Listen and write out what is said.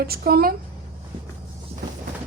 Ручками.